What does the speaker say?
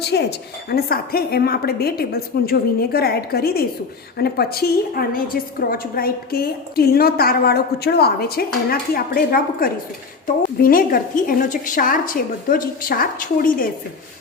છે જ, અને સાથે એમાં આપણે 2 ટેબલ સ્પૂન જો વિનેગર એડ કરી દઈશું અને પછી આને જે સ્કોચ બ્રાઇટ કે સ્ટીલનો તારવાળો કૂચડો આવે છે એનાથી આપણે રબ કરીશું તો વિનેગરથી એનો જે ક્ષાર છે બધો જ ક્ષાર છોડી દેશે.